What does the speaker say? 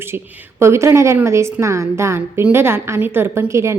पवित्र नद्यांमध्ये स्नान, दान, पिंडदान आणि तर्पण केल्याने.